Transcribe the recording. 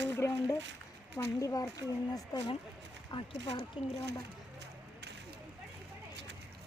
Ground വണ്ടി park ചെയ്യുന്ന സ്ഥലം ആക്കി പാർക്കിംഗ് ഗ്രൗണ്ടാണ്.